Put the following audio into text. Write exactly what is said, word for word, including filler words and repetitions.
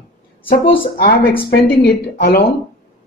Suppose I am expanding it along.